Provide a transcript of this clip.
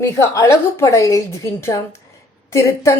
மிக அழகுபட எழுதுகின்றார்.